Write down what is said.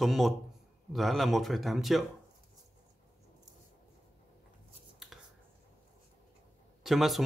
Số 1, giá là 1,8 triệu. Chiếc mã số.